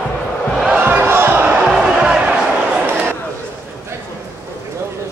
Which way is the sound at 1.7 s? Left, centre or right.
Centre.